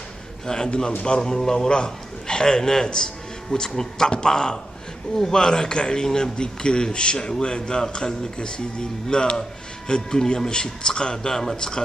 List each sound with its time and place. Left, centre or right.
0.5 s a man's voice: left
6.0 s speech: centre
6.3 s a man's voice: left